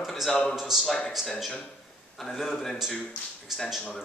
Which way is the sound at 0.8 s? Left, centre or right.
Centre.